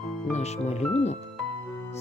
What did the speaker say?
Наш малюнок.